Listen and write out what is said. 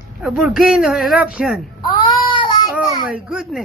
A volcano eruption. Oh, like Oh my goodness.